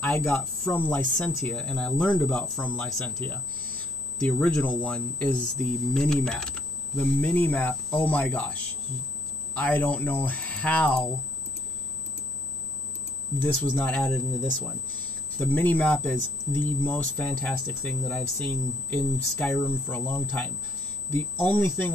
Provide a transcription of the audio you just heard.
I got from Licentia and I learned about from Licentia, the original one, is the mini-map. The mini-map, oh my gosh. I don't know how this was not added into this one. The mini-map is the most fantastic thing that I've seen in Skyrim for a long time. The only thing